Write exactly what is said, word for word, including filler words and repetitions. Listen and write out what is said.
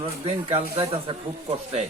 দিনকাল যাইতাছে খুব কষ্টে।